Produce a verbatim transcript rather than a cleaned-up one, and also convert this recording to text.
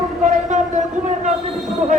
করে ইমামদের গুমের রাজনীতি শুরু হয়ে।